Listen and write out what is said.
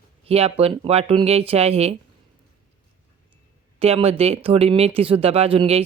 ही आपण वाटून घ्यायची आहे. त्यामध्ये थोडी मेथीसुद्धा भाजून घ्यायची.